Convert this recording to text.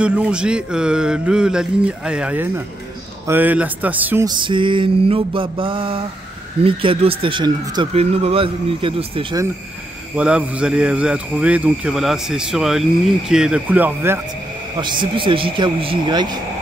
De longer la ligne aérienne. La station, c'est Nobara Mikado Station. Vous tapez Nobara Mikado Station. Voilà, vous allez la trouver. Donc voilà, c'est sur une ligne qui est de couleur verte. Alors je sais plus si c'est JK ou JY.